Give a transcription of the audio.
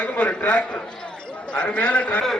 ஒரு டிராக்டர், அருமையான டிராக்டர்.